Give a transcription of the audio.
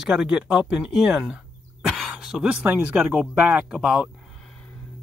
Got to get up and in. So this thing has got to go back about